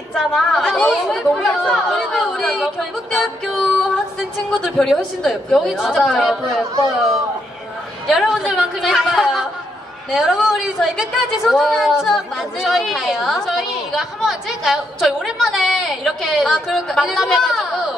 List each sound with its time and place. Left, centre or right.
0.1 s a woman's voice: centre
6.7 s speech: right
8.1 s a woman's voice: centre